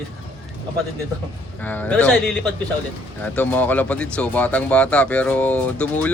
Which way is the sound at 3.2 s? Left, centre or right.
Centre.